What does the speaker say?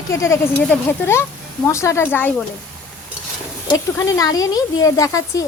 কেটে রেখেছি যাতে ভেতরে মশলাটা যায় বলে। একটুখানি নাড়িয়ে নিই, দিয়ে দেখাচ্ছি।